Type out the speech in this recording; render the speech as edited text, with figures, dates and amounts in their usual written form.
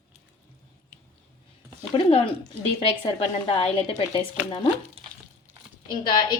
ఇప్పుడు ఇంకా డీప్ ఫ్రైకి సరిపడినంత ఆయిల్ అయితే పెట్టేసుకుందాము. ఇంకా.